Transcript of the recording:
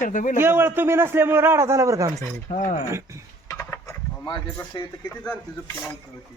केवळ तुम्ही नसल्यामुळे राडा झाला बरं का आमचा हे. हा. माझ्यापेक्षा इथं किती जाणती जुगती माणसं होती.